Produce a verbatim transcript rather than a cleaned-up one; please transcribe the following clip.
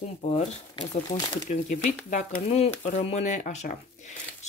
Cumpăr, o să pun și câte un chibrit, dacă nu, rămâne așa.